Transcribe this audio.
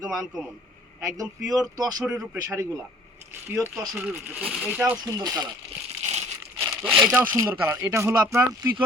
একদম আনকমন, একদম পিওর তসরের উপরে শাড়িগুলা, পিওর তসরের উপরে। তো এটাও সুন্দর কালার, তো এটাও সুন্দর কালার। এটা হলো আপনার পিকক।